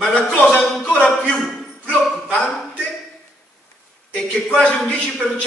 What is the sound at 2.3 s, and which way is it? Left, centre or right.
Speech, centre.